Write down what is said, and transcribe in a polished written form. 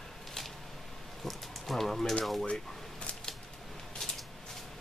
I don't know, maybe I'll wait.